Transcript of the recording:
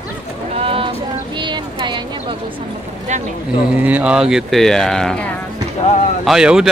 Mungkin kayaknya bagusan Rotterdam ya. Oh gitu ya. Ya. Oh ya udah.